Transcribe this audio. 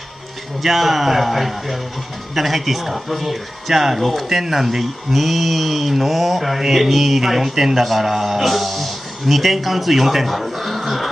じゃあ、ダメ入っていいですか？じゃあ6点なんで、2の、2で4点だから、2点貫通4点だ。